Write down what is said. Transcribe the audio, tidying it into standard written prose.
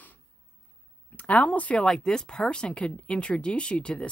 I almost feel like this person could introduce you to this